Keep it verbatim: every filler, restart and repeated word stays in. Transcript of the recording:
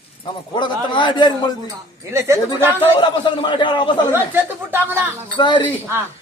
நம்ம கூட கத்தனா அப்படியே இருக்கும் பொழுது. இல்ல, செத்து எது கேட்டாலும் ஒரு அபசகனமான அபசகனம். செத்து போட்டாங்களா? சரி. ஆ.